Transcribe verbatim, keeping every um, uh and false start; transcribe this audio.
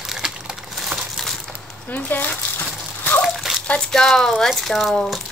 Okay. Let's go, let's go.